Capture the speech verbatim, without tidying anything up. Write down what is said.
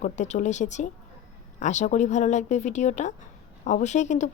করতে চলে এসেছি। আশা করি ভালো লাগবে ভিডিওটা। অবশ্যই কিন্তু।